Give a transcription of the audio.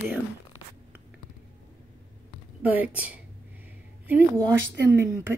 Them. But let me wash them and put